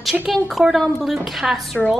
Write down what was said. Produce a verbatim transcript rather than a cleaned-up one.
Chicken cordon bleu casserole.